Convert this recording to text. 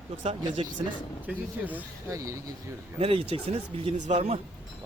Yoksa gezecek misiniz? Geziyoruz. Her yeri geziyoruz ya. Nereye gideceksiniz? Bilginiz var mı?